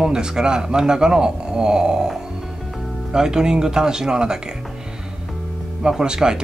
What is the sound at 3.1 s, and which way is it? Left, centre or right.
Speech, centre.